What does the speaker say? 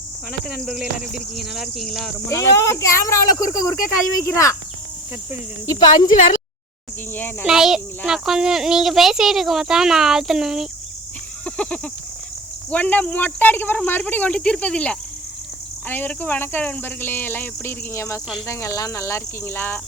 வணக்கம் நண்பர்களே, எல்லாரும் எப்படி இருக்கீங்க? நல்லா இருக்கீங்களா? ரொம்ப ஐயோ, கேமராவில் குறுக்க குறுக்க கை வைக்கிறா. கட் பண்ணிட்டு. இப்போ 5 விரல் இருக்கீங்க, நல்லா இருக்கீங்களா? நான் கொஞ்சம் நீங்கள் பேசிட்டு இருக்கும் தான் நான் ஆழ்த்தினேன். உன்னை மொட்டை அடிக்க போகிற, மறுபடியும் கொண்டு திருப்பதி இல்லை. அனைவருக்கும் வணக்கம் நண்பர்களே, எல்லாம் எப்படி இருக்கீங்க? அம்மா சொந்தங்கள்லாம் நல்லா இருக்கீங்களா?